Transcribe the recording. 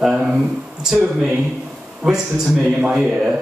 Two of me whispered to me in my ear.